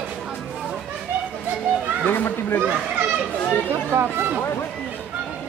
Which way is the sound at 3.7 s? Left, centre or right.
Right.